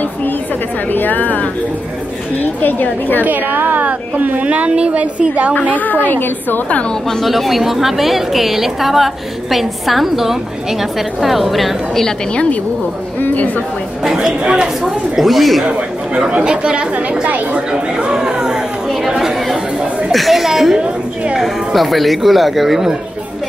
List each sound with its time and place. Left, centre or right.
0.9 s a woman's voice: left
2.6 s a woman's voice: left
3.3 s a woman's voice: right
5.5 s a woman's voice: left
7.1 s a woman's voice: centre
13.2 s speech: left
14.0 s speech: centre
14.4 s speech: right
14.8 s a woman's voice: centre
16.2 s speech: right
17.6 s chatter: right; by 20.7 s centre
20.7 s chatter: right
21.4 s a woman's voice: centre